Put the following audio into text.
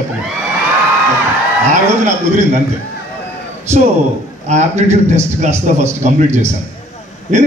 ఆ రోజు నాకు కుదిరింది అంతే. సో ఆ యాప్టిట్యూడ్ టెస్ట్ కాస్త ఫస్ట్ కంప్లీట్ చేశాను.